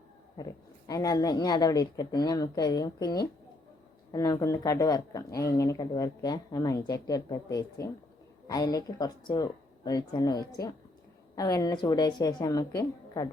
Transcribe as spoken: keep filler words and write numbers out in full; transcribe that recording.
കറി. അതിനന്ന് ഇനി അതവിടെ ഇരിക്കട്ടെ. ഇനി നമുക്ക് നമുക്ക് ഇനി നമുക്കൊന്ന് കടു വറുക്കാം. ഞാൻ എങ്ങനെ കടു വറുക്കുക? മൺചട്ടി അടുപ്പത്ത് വെച്ച് അതിലേക്ക് കുറച്ച് വെളിച്ചെണ്ണ ഒഴിച്ച് ആ എണ്ണ ചൂടായ ശേഷം നമുക്ക് കടു.